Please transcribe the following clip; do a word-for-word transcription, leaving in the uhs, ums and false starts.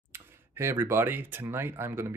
Hey everybody, tonight I'm gonna be